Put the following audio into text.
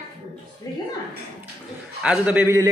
आज त बेबीले।